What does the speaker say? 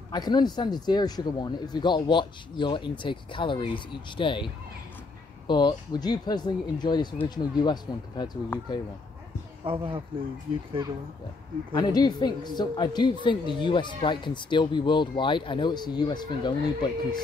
I can understand the zero sugar one if you've got to watch your intake of calories each day, but would you personally enjoy this original US one compared to a UK one? I'll have the UK one. Yeah. UK And I do think the US Sprite can still be worldwide. I know it's a US thing only, but it can